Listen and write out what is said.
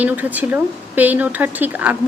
উঠেছিল। পেইন ওঠার ঠিক আগ।